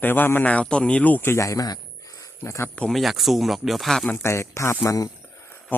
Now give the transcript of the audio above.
แต่ว่ามะนาวต้นนี้ลูกจะใหญ่มาก นะครับ ผมไม่อยากซูมหรอกเดี๋ยวภาพมันแตกภาพมัน